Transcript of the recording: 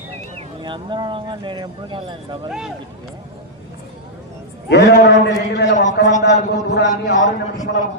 మీ అందరూ ఉండగా నేను ఎప్పుడు వెళ్ళాను డబల్ డిజిట్కి. ఏడవ రౌండ్ 2100 అడుగుల దూరాన్ని 6 నిమిషముల.